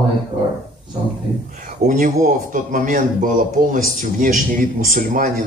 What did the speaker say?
Or something. У него в тот момент был полностью внешний вид мусульманина.